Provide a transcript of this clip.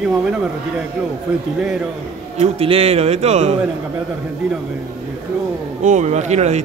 Más o menos me retiré del club, fui utilero. Y utilero, de todo. Estuve en el campeonato argentino del club. Me imagino las